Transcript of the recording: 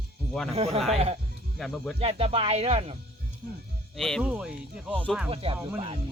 หัวน่ะคนหลาย ย่านบ่เบิด ย่านสบายเด้อ เอ้ โอ้ย ที่เขาออกมา ซุปก็แซ่บอยู่ มัน